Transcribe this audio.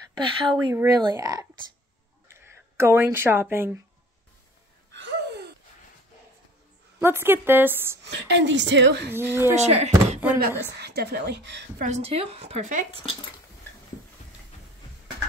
But how we really act. Going shopping. Let's get this. And these two. Yeah. For sure. What about this? Definitely. Frozen 2. Perfect.